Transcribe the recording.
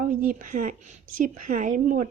ฉิบหายหมด